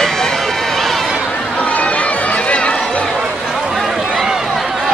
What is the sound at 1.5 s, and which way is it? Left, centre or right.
Run, left.